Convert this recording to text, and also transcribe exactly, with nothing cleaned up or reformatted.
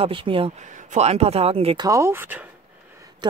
Habe ich mir vor ein paar Tagen gekauft.